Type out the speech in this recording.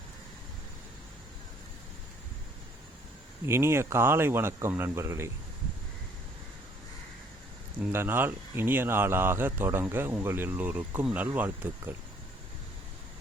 இனிய காலை வணக்கம் நண்பர்களே. இந்த நாள் இனிய நாளாக தொடங்க உங்கள் எல்லோருக்கும் நல்வாழ்த்துக்கள்.